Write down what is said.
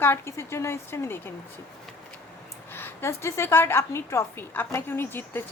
Card কিসের জন্য এসছে আমি দেখে নিচ্ছি। জাস্টিসের কার্ড, আপনি ট্রফি, আপনাকে উনি জিততে চান।